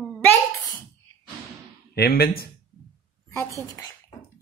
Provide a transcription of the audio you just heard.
Bench. ఏం bench?